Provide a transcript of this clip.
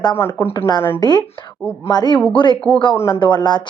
అనుకుంటున్నానండి. మరీ ఉగురు ఎక్కువగా ఉన్నందువల్ల.